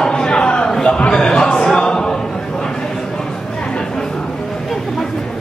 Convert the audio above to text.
La putere maximă.